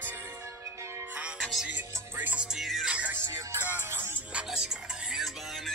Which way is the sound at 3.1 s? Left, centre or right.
Right.